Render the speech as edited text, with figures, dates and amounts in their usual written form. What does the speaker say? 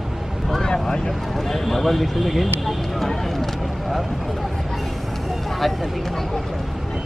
Double दिसेल तर घे.